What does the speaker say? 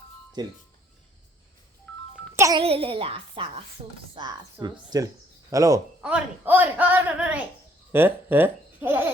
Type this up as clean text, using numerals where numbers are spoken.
ചെല്ലി. ചെല്ലി. ഹലോ. ഏ ഏ.